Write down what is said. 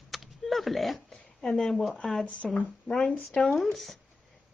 Lovely. And then we'll add some rhinestones.